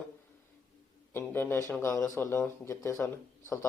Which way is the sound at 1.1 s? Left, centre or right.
Left.